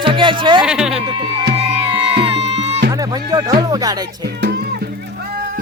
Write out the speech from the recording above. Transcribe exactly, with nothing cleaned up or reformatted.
શકે છે અને ભંજો ઢોલ વગાડે છે.